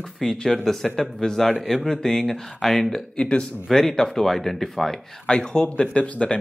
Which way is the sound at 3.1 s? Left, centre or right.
Left.